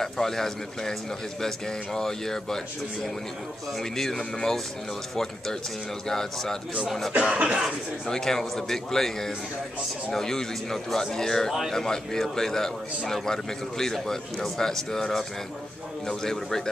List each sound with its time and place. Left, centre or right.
0.0 s a man's voice: centre
2.0 s a man's voice: centre
7.2 s speech: right
8.1 s a man's voice: centre